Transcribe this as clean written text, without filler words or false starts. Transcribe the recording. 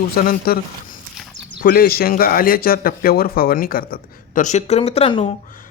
दिवसानंतर फुले शेंगा आल्याच्या टप्प्यावर फवारणी करतात. तर शेतकरी मित्रांनो,